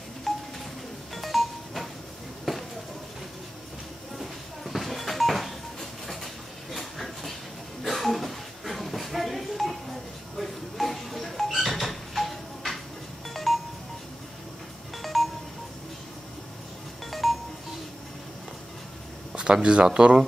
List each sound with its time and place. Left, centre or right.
0.3 s music: centre
1.1 s doorbell: centre
2.5 s a sound: centre
4.2 s a sound: centre
10.3 s music: centre
15.0 s music: centre
17.0 s music: centre
19.3 s speech: right